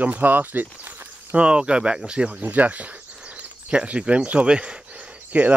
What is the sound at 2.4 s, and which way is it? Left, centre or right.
Speech, right.